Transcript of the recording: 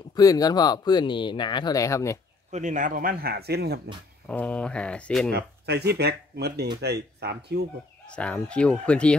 พื้นก่อนพ่อ พื้นนี่หนาเท่าไหร่ครับเนี่ย พื้นนี่หนาประมาณ 5 เซนครับ อ๋อ 5 เซน ครับ ใส่ซีแพ็คหมดนี่ใส่ 3 คิวครับ 3 คิว พื้นที่